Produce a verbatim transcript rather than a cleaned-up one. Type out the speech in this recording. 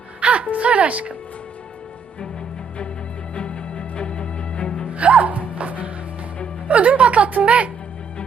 Ha söyle aşkım. Ha! Ödüm patlattın be.